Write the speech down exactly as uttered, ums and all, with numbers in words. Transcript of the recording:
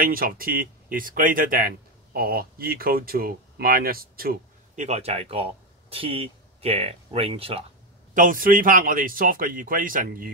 Range of t is greater than or equal to minus two，呢個就係個 t 嘅 range 啦。到 three part 我哋 solve 個 equation。如